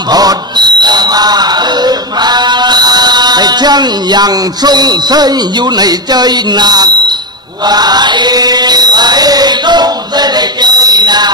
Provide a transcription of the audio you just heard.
พด แต่ฉันยังสงสัยอยู่ในใจนัก ว่า ไอ้ สงสัยในใจนั